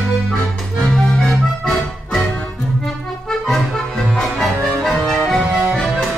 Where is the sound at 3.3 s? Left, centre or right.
Centre.